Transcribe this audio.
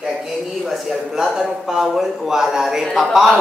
Que a quién iba, si al plátano power o a la arepa power.